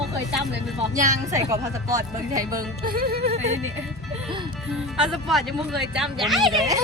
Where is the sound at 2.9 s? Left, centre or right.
Right.